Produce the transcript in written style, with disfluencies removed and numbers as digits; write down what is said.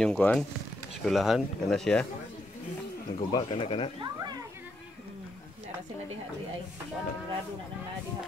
Yung kuan, eskwelahan kana siya. Naguba kana. Nara sila diha di ay. Kuan grado na nang naa diha.